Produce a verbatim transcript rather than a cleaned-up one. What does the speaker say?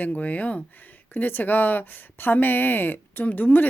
된 거예요. 근데 제가 밤에 좀 눈물이